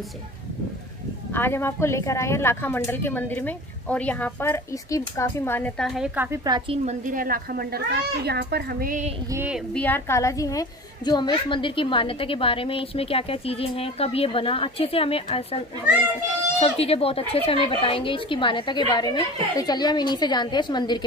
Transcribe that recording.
से। आज हम आपको लेकर आए हैं लाखामंडल के मंदिर में और यहाँ पर इसकी काफ़ी मान्यता है, काफ़ी प्राचीन मंदिर है लाखा मंडल का। तो यहाँ पर हमें ये BR Kalaji हैं जो हमें इस मंदिर की मान्यता के बारे में, इसमें क्या क्या चीज़ें हैं, कब ये बना, अच्छे से हमें सब चीज़ें बहुत अच्छे से हमें बताएंगे इसकी मान्यता के बारे में। तो चलिए हम इन्हीं से जानते हैं इस मंदिर के।